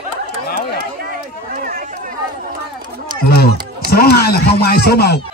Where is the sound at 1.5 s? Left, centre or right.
Right.